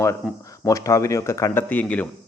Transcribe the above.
മോഷ്ടാവിനെയൊക്കെ കണ്ടെത്തിയെങ്കിലും.